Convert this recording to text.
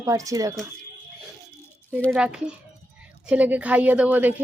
পারছি দেখো, পেরে রাখি, ছেলেকে খাইয়ে দেবো দেখি।